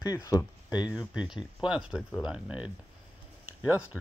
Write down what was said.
Piece of AuPt plastic that I made yesterday.